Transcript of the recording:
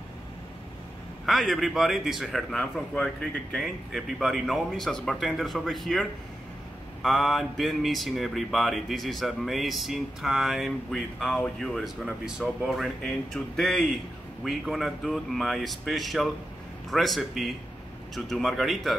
Hi everybody, this is Hernan from Quiet Creek again. Everybody know me as bartenders over here. I've been missing everybody. This is amazing time without you. It's gonna be so boring. And today we're gonna do my special recipe to do margaritas.